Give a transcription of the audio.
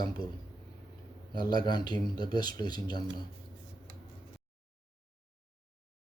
May Allah grant him the best place in Jannah.